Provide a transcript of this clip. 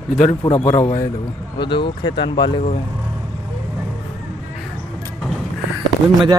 इधर भी पूरा भरा हुआ है देखो। वो देखो खेतान बाले को है। मजा।